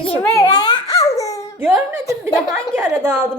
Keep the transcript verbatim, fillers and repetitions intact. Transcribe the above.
yirmi liraya aldım. Görmedim bile, hangi arada aldım?